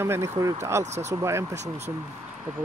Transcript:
Människor ute alls. Jag såg bara en person som var på.